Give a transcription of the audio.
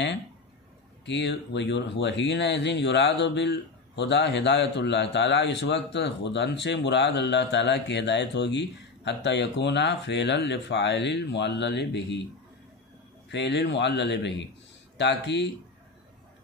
कि वहीन युराद बिल हुदा हिदायतुल्लाह ताला, इस वक्त हुदन से मुराद अल्लाह ताला की हिदायत होगी। हत्ता यकूना फ़ेलल फ़ाइल मुअल्लल बिही, फ़ेल मुअल्लल बिही, ताकि।